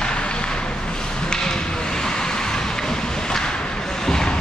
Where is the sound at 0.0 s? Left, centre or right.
Left.